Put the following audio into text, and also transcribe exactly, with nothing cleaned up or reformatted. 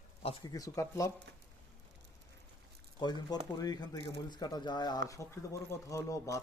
আজকে কিছু কাটলাম, কয়েকদিন পর পরে এখান থেকে মরিচ কাটা যায়। আর সবচেয়ে বড় কথা হলো।